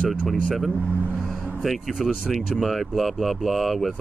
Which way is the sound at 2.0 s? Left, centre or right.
Centre.